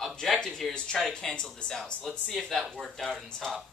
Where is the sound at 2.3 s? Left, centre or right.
Centre.